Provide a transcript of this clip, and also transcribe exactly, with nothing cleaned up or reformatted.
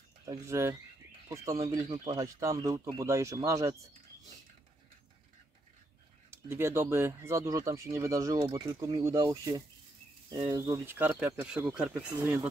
Także postanowiliśmy pojechać tam, był to bodajże marzec. Dwie doby, za dużo tam się nie wydarzyło, bo tylko mi udało się złowić karpia, pierwszego karpia w sezonie dwa.